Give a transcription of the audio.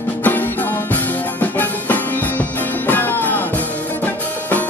We don't want to be.